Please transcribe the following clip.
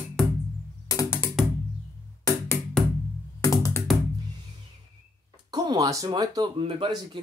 ¿Cómo hacemos esto? Me parece que